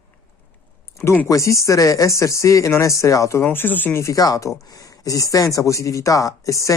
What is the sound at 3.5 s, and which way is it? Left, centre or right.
Speech, left.